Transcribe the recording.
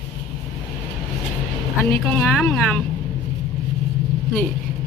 อันนี้ก็งามงาม นี่